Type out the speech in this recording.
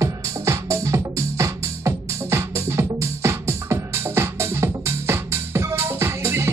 (no speech)